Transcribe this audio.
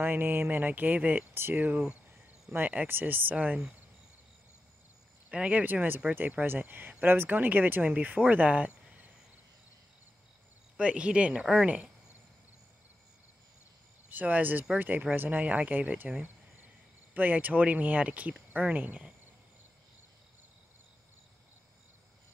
My name, and I gave it to my ex's son. And I gave it to him as a birthday present. But I was going to give it to him before that, but he didn't earn it. So as his birthday present, I gave it to him. But I told him he had to keep earning it.